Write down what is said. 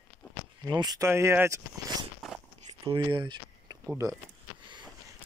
Ну стоять! Стоять. Ты куда?